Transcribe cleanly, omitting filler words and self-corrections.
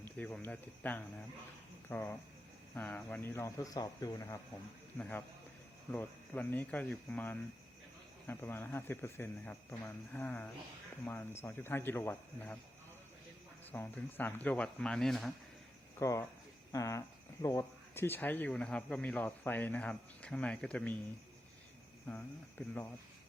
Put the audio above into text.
ที่ผมได้ติดตั้งนะครับ ก็ วันนี้ลองทดสอบดูนะครับผมนะครับ โหลดวันนี้ก็อยู่ประมาณ 50%นะครับ ประมาณ 2.5 กิโลวัตต์นะครับ2ถึง3กิโลวัตต์ประมาณนี้นะฮะ ก็ โหลดที่ใช้อยู่นะครับ ก็มีหลอดไฟนะครับ ข้างในก็จะมี เป็นหลอด